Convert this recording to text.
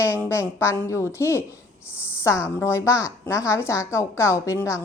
งแบ่งปันอยู่ที่ 300 บาทนะคะพี่จ๋าเก่าๆเป็นหลัง